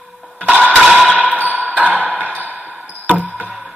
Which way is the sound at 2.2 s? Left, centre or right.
Right.